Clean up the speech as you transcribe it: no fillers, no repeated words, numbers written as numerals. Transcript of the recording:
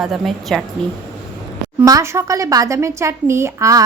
বাদামের চাটনি। মা সকালে বাদামের চাটনি আর